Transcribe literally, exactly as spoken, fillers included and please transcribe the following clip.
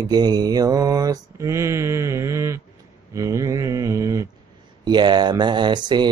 جيوس. يا مقاسي.